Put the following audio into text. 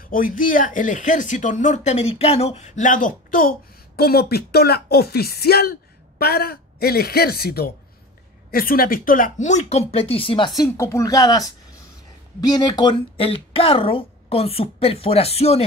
Hoy día el ejército norteamericano la adoptó como pistola oficial para el ejército. Es una pistola muy completísima, 5 pulgadas. Viene con el carro, con sus perforaciones.